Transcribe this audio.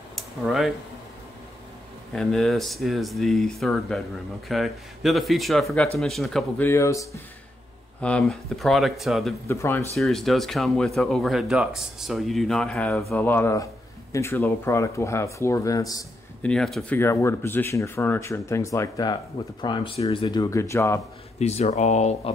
All right. And this is the third bedroom, okay? The other feature I forgot to mention in a couple videos, the product, the Prime Series does come with overhead ducts. So you do not have a lot of entry-level product will have floor vents. Then you have to figure out where to position your furniture and things like that. With the Prime Series, they do a good job. These are all